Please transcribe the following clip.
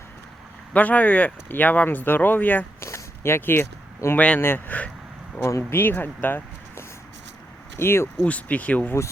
Бажаю я вам здоров'я, як і у мене, он бігать, да? І успіхів в усьому.